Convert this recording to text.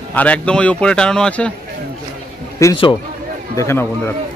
আর একদম ওই ওপরে টানানো আছে 300। দেখে নাও বন্ধুরা।